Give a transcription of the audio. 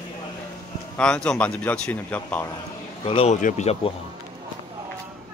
啊，这种板子比较轻的，比较薄啦，隔热我觉得比较不好。